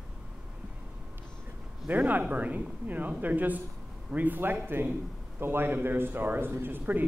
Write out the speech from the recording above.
They're not burning, you know, they're just reflecting the light of their stars, which is pretty